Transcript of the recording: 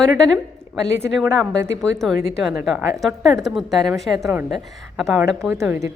മോനുട്ടനും വല്യച്ഛനും കൂടെ അമ്പലത്തിൽ പോയി തൊഴുതിട്ട് വന്നിട്ടോ. തൊട്ടടുത്ത് മുത്താരമ്മ ക്ഷേത്രമുണ്ട്. അപ്പോൾ അവിടെ പോയി തൊഴുതിട്ട്.